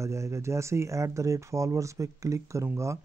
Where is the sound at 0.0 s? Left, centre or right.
Right.